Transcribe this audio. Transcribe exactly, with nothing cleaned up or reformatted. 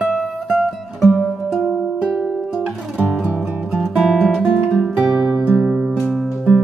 (no speech)